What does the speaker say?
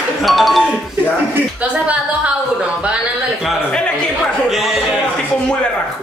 Ya. Entonces va 2-1, va ganando el equipo. Claro. El equipo azul, un tipo muy berraco.